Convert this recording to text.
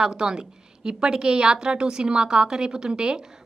సాగుతోంది. ఇప్పటికే యాత్ర 2 సినిమా కాకరేపుతుంటే.